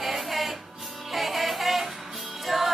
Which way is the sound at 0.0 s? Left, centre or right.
Centre.